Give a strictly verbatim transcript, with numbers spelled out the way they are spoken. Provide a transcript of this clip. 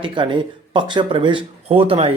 ठिकाणी पक्षप्रवेश होत नाही.